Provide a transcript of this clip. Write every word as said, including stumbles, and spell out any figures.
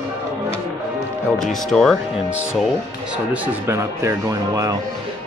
L G store in Seoul. So this has been up there going a while.